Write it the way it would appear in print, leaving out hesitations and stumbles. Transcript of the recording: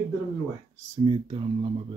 درهم الواحد. 600 درهم اللهم بارك.